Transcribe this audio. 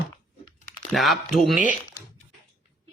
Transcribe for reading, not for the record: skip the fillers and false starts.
นะครับถุงนี้